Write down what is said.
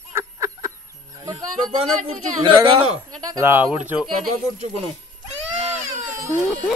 ഇപ്പപ്പാനെ പിടിച്ചു. അതാ പിടിച്ചു. പിടിച്ചുക്കണു.